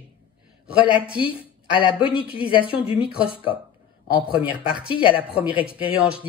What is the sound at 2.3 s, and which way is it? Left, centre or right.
Speech, left.